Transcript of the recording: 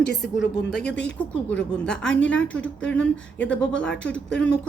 Öncesi grubunda ya da ilkokul grubunda anneler çocuklarının ya da babalar çocuklarının okula